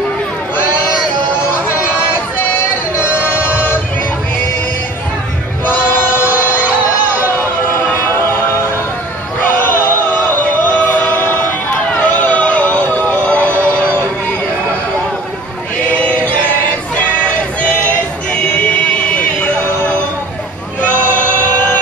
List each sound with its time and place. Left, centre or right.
1.7 s a sound: left
3.3 s music: left
5.7 s choir: left
7.8 s music: left
15.9 s choir: left
16.9 s a sound: left